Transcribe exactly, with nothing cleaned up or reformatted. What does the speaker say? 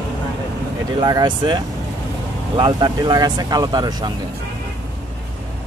এটি লাগাইছে, লাল তারটি লাগাইছে কালো তারের সঙ্গে।